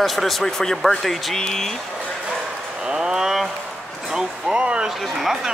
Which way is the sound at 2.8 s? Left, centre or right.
Centre.